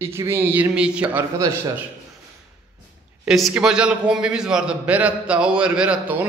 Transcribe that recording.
2022 arkadaşlar. Eski bacalı kombimiz vardı. Beretta, Over Beretta. Onu